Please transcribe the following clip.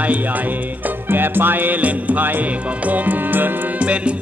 ใหญ่ แกไปเล่นไพ่ก็พกเงินเป็น